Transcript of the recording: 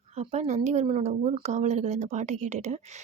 அப்போ நந்திவர்மனோட ஊர் காவலர்கள் இந்த பாட்டை கேட்டுட்டு.